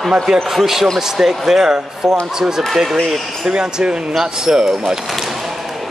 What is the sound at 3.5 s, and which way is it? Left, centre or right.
Speech, right.